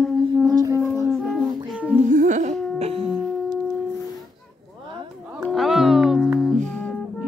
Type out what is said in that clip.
Bravo.